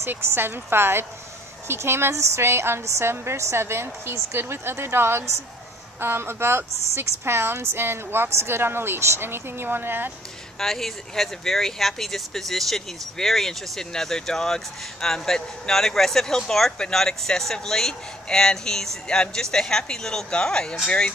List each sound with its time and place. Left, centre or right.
0.0 s a woman's voice: right
10.6 s speech: centre